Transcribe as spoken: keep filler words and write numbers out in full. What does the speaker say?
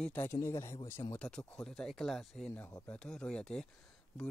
Tai jun ekla ase, mota toh ghor te ekla ase ena howa para toh aro yate.